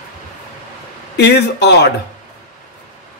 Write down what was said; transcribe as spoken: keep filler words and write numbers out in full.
Is odd.